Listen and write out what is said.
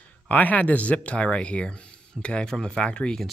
I had this zip tie right here, okay, from the factory. You can